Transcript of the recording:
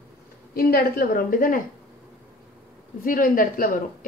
இந்த இடத்துல வரும், அப்படிதானே? 0 இந்த இடத்துல வரும்.